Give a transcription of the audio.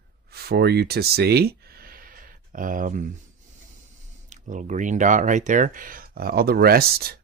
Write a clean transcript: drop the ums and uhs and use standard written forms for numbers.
for you to see. Little green dot right there. All the rest